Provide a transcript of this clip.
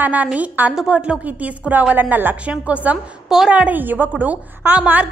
జ్ఞానాన్ని అందుబాటులోకి తీసుకురావాలన్న లక్ష్యం కోసం పోరాడే యువకుడు ఆ మార్గ.